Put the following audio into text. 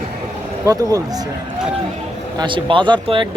কত বলছে? 80। বাজার তো একদম।